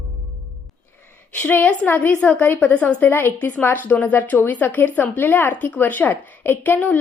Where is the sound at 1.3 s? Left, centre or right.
Left.